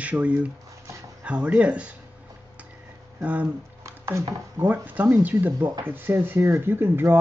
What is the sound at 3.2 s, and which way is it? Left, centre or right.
Speech, right.